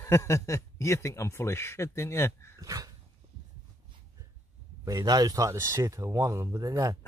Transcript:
You think I'm full of shit, didn't you? But he knows like the shit on one of them, but then yeah.